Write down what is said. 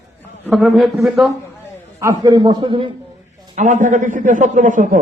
সংগ্রামী নেতৃবৃন্দ, আজকের এই মৎস্যজীবী আমার দেখা দৃষ্টিতে 17 বছর পর।